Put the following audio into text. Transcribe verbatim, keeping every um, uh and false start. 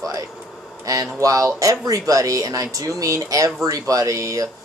Fight. And while everybody, and I do mean everybody,